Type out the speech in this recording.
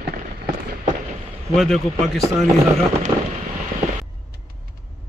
वो देखो पाकिस्तानी आ रहा।